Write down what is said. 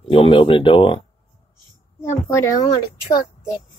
You want me to open the door? I'm gonna put it on the truck there.